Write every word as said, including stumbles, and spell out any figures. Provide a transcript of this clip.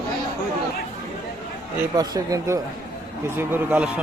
এই পাশে কিন্তু কিছু গরু কালেকশন।